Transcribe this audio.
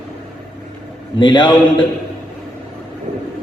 നിലാവുണ്ട്.